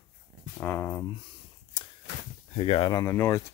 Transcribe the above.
You got on the north